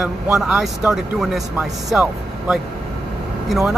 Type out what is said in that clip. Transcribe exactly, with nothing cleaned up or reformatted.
When I started doing this myself, like, you know, and